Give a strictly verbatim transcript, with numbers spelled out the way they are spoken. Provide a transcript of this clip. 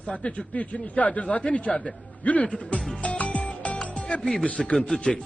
Sahte çıktığı için iki aydır zaten içeride. Yürüyün tutuklusunuz. Epey bir sıkıntı çekti.